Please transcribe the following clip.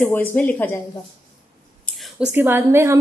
Voice में लिखा जाएगा। उसके बाद में हम।